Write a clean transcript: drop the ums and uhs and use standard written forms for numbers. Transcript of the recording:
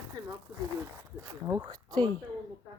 Нема куди його. Ух ти.